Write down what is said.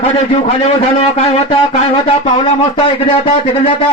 एखाद्या जीव खालीवर झालो, काय होता काय होता, पावला मोजता, इकडे जाता तिकडे जाता.